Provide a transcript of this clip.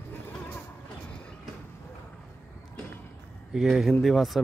ये हिंदी भाषा।